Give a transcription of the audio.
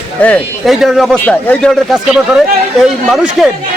হ্যাঁ, এই ধরনের অবস্থা, এই ধরনের কাজকাম করে এই মানুষকে।